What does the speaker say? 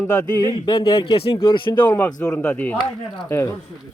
Değil. Ben de herkesin görüşünde olmak zorunda değilim. Aynen abi. Evet. Doğru söylüyorsun.